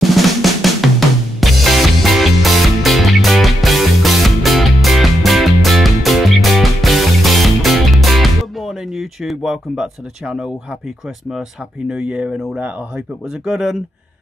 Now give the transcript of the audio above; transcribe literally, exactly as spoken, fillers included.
Good morning YouTube, welcome back to the channel. Happy Christmas, Happy New Year and all that. I hope it was a good one.